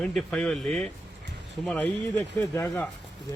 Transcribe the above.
75 ಅಲ್ಲಿ ಸುಮಾರು 5 ಎಕರೆ ಜಾಗ ಇದೆ.